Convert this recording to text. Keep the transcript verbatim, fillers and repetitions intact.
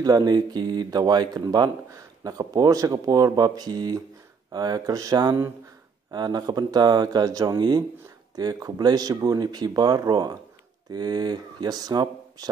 Lani ki dawai kenbat nakapor sekapor ba phi krishan nakabanta ka jongi te khublai shibu ni phi bar ro te yasngap.